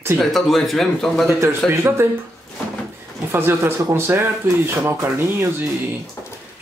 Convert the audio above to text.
Sim. Ele tá doente mesmo, então vai dar tempo Guitar Speed dá tempo. E fazer o Tresca Concerto e chamar o Carlinhos e.